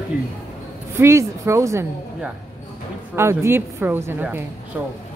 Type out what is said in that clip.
Freeze, frozen. Yeah. Deep frozen. Oh, deep frozen. Yeah. Okay. So.